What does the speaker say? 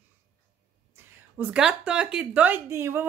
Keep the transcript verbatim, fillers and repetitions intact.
Os gatos estão aqui doidinhos. Vamos